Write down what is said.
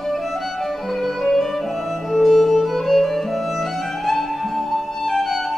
(no speech)